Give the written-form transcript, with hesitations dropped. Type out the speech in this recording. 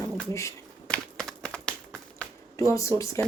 নামক জিনিস। Two of swords কেন?